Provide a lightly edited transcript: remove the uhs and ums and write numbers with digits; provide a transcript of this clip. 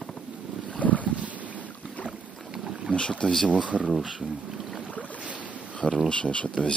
Ну что-то взяло хорошее. Хорошее что-то взяло.